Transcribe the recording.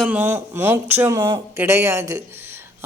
மோட்சமோ கிடையாது.